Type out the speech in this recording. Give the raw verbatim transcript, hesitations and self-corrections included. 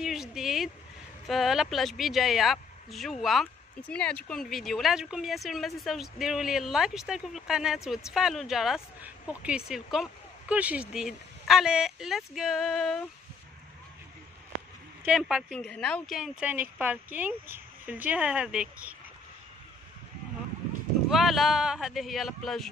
جديد في la plage بجاية جوا. نتمنى يعجبكم الفيديو، ولا عجبكم bien sûr ما تنساوش ديروا لي like واشتركوا في القناة وتفعلوا الجرس pour que يصلكم كلشي جديد. Allez let's go. كاين parking هنا وكاين تاني parking في الجهة هذيك. Voilà، هذه هي la plage.